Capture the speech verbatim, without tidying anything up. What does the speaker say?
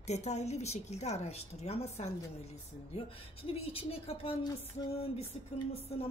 Detaylı bir şekilde araştırıyor ama sen de öylesin diyor. Şimdi bir içine kapanmışsın, bir sıkılmışsın.